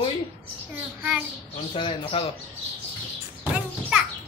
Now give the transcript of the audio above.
Uy. Enojado. ¿Dónde está el enojado? Ahí está.